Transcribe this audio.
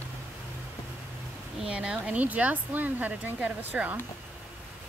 You know, and he just learned how to drink out of a straw.